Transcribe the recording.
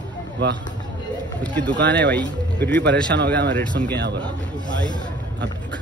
वाह, खुद की दुकान है भाई, फिर भी परेशान हो गया मैं रेट सुन के यहाँ पर। अब।